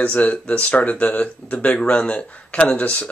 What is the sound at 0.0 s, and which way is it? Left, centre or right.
Speech, left.